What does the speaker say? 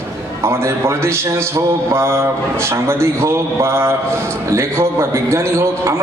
আমাদের পলিটিশিয়ানস হোক বা সাংবাদিক হোক বা লেখক বা বিজ্ঞানী হোক, আমরা।